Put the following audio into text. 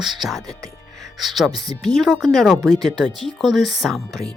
Ощадити, щоб збірок не робити тоді, коли сам прийду.